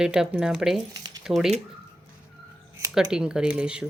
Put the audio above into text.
ટપને આપણે થોડી કટિંગ કરી લઈશું.